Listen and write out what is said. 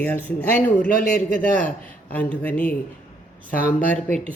చేయాల్సింది. ఆయన ఊర్లో లేరు కదా, అందుకని సాంబార్ పెట్టి.